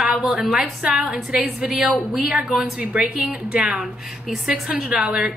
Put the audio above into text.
Travel and Lifestyle. In today's video, we are going to be breaking down the $600